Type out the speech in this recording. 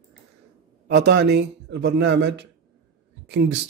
أعطاني البرنامج. كينغ.